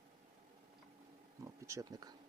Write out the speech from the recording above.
Ну, підшипник.